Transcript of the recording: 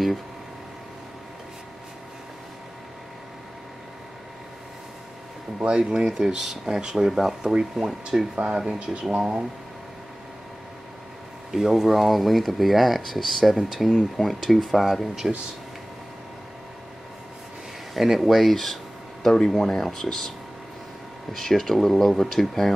The blade length is actually about 3.25 inches long. The overall length of the axe is 17.25 inches, and it weighs 31 ounces. It's just a little over 2 pounds.